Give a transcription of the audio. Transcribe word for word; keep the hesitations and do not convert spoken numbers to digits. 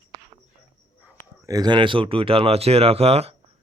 এখানে সব টুইটার আছে রাখা।